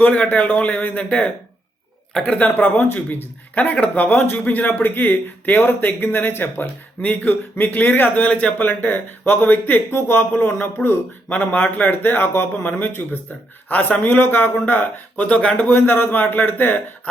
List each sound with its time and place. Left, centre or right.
0.0 s speech: left
2.2 s speech: left
2.6 s speech: left
7.0 s speech: left
8.2 s speech: centre
8.6 s speech: left
13.7 s speech: left
15.7 s speech: left